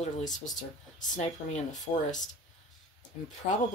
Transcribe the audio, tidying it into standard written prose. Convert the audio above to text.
Literally supposed to sniper me in the forest. I'm probably